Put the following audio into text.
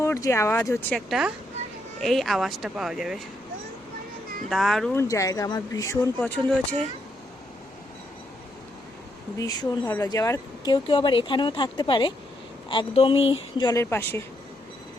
যে আওয়াজ হচ্ছে একটা, এই আওয়াজটা পাওয়া যাবে। দারুণ জায়গা, আমার ভীষণ পছন্দ হয়েছে, ভীষণ ভালো লাগছে। আবার কেউ কেউ আবার এখানেও থাকতে পারে, একদমই জলের পাশে।